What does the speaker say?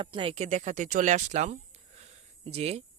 আপনাকে দেখাতে চলে আসলাম যে।